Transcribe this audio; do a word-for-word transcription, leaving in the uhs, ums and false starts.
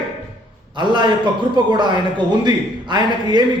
అల్లా యొక్క కృప కూడా ఆయనకు ఉంది. ఆయనకు ఏమి.